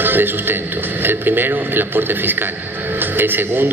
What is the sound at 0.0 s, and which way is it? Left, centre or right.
A man's voice, right.